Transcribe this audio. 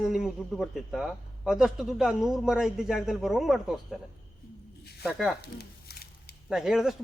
ನಿಮ್ಗೆ ದುಡ್ಡು ಬರ್ತಿತ್ತ, ಅದಷ್ಟು ದುಡ್ಡು ಆ 100 ಮರ ಇದ್ದ ಜಾಗದಲ್ಲಿ ಬರುವಂಗೆ ಮಾಡಿ ತೋರಿಸ್ತೇನೆ. ಸಾಕಾ? ನಾ ಹೇಳ್ದಷ್ಟು.